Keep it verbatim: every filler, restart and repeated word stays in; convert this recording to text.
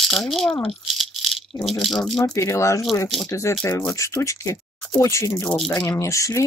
Покажу вам их. И уже заодно переложу их вот из этой вот штучки. Очень долго они мне шли.